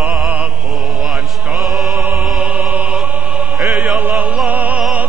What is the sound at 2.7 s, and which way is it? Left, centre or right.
Music, centre.